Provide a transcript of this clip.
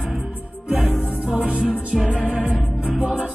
Ten, co stworzył cię ponad.